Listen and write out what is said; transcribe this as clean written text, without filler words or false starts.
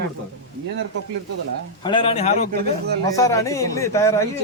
ಬಿಡ್ತದೆ. ಏನಾರು ತೊಕ್ಲಿರ್ತದಲ್ಲ. ಹಳೆ ರಾಣಿ ಹಾರೋಗ್ತದೆ, ಹೊಸ ರಾಣಿ ಇಲ್ಲಿ ತಯಾರಾಗಿ.